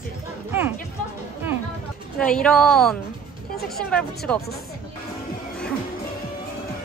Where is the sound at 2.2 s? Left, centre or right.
Centre.